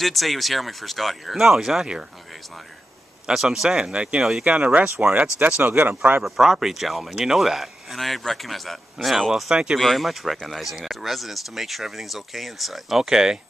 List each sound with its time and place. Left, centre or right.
0.0 s speech: centre
3.3 s speech: centre
5.6 s speech: right
6.2 s speech: centre
9.3 s speech: centre
9.8 s speech: centre